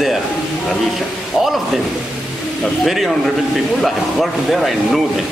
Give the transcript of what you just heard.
There, Ravi, all of them are very honorable people. I have worked there, I know them.